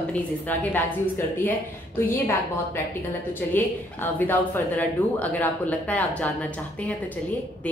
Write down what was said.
Companies इस तरह के बैग्स यूज करती है, तो ये बैग बहुत प्रैक्टिकल है। तो चलिए without further ado, अगर आपको लगता है आप जानना चाहते हैं तो चलिए।